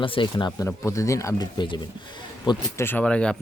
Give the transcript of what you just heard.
আছে, এখানে আপনারা প্রতিদিন আপডেট পেয়ে যাবেন। প্রত্যেকটা সবার আগে।